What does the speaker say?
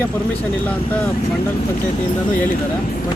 Permission ಇಲ್ಲ ಅಂತ ಮಂಡಲ ಪಂಚಾಯತಿಯಿಂದನೂ ಹೇಳಿದ್ದಾರೆ. ಬಟ್.